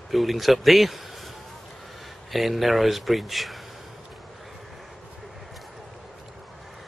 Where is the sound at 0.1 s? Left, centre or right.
Centre.